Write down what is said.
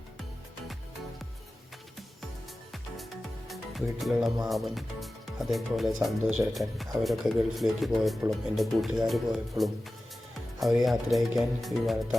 വീട്ടിലുള്ള മാമൻ, അതേപോലെ സന്തോഷേട്ടൻ, അവരൊക്കെ ഗൾഫിലേക്ക് പോയപ്പോഴും എന്റെ കൂട്ടുകാർ പോയപ്പോഴും അവരെ യാത്ര അയക്കാൻ.